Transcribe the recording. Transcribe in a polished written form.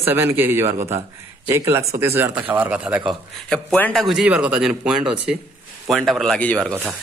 7K ହେଇଯିବାର କଥା, 1,27,000 ତକ ହେବାର କଥା। ଦେଖ, ଏ ପଏଣ୍ଟଟା ଘୁଚି ଯିବାର କଥା, ଯେନ୍ ପଏଣ୍ଟ ଅଛି, ପଏଣ୍ଟଟା ପୁରା ଲାଗି ଯିବାର କଥା।